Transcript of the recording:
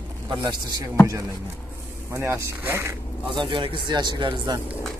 Birlashtirishga mo'ljallangan. Mana yashiklar. Azamjon aka, siz yashiklaringizdan.